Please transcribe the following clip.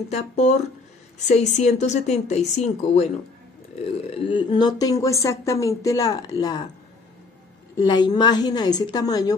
Por 675. Bueno, no tengo exactamente la imagen a ese tamaño.